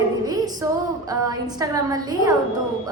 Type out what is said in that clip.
ಇದ್ದೀವಿ. ಸೊ ಇನ್ಸ್ಟಾಗ್ರಾಮಲ್ಲಿ ಅವ್ರದ್ದು.